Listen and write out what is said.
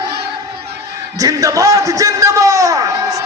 জিন্দাবাদ, জিন্দাবাদ।